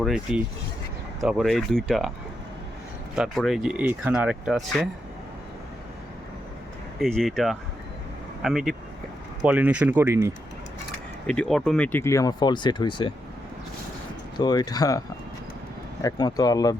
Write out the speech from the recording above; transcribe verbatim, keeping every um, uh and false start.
এটি, তারপরে এই দুইটা, তারপরে এই যে এইখানে আরেকটা আছে, এই যে এটা আমি এটি পলিনেশন করিনি, এটি অটোমেটিকলি আমার ফল সেট হয়েছে। তো এটা একমাত্র আল্লাহর।